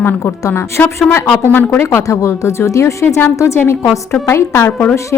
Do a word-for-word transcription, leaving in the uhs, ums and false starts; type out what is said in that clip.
করতো না, সব সময় অপমান করে কথা বলতো। যদিও সে জানতো যে আমি কষ্ট পাই, তারপরও সে।